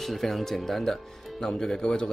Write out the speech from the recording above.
是非常简单的。那我们就给各位做个。